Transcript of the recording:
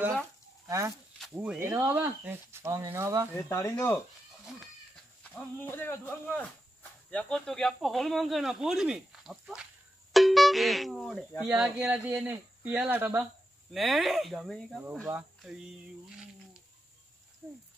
ඈ? ඌ එනවා බං. ඒ ඔන් එනවා බං. ඒ තරිඳු. අම්මෝ දෙක දුවන් ආ. යකෝත් ඔගේ අප්පා හොල්මන් කරනවා පොලිමේ. අප්පා. පියා කියලා තියෙන්නේ පියලට බං. නෑ. ගමේ එක. ඔව් බං. අයියෝ.